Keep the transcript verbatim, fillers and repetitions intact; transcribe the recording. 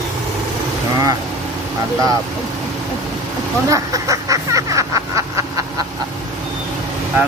Nah, mantap. Nah.